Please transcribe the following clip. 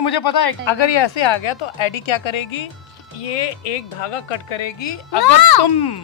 मुझे पता है, अगर ये ऐसे आ गया तो एडी क्या करेगी, ये एक धागा कट करेगी। अगर तुम।